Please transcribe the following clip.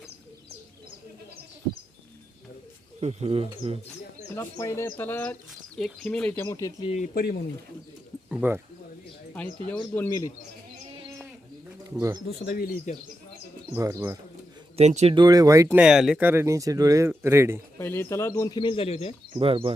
त्याला पहिले त्याला एक फिमेल आहे त्या मोठीतली परी म्हणून. आणि त्याच्यावर दोन मेल आहेत. दुसरा वेली त्यात. बर बर त्यांचे डोळे व्हाईट नाही आले, कारण हिचे डोळे रेड आहे. पहिले त्याला दोन फिमेल झाले होते. बर बर.